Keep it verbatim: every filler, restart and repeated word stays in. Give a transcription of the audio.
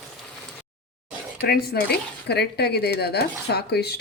Friends ನೋಡಿ, ಕರೆಕ್ಟಾಗಿದೆ ಇದಾದ, ಸಾಕು ಇಷ್ಟು.